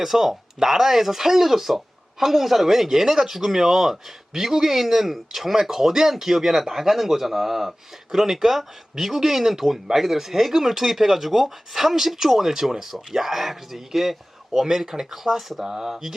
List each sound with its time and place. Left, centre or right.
0.0 s speech: centre